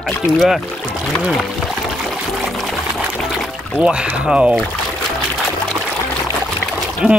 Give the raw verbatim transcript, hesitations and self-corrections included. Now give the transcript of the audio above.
Chưa? Wow.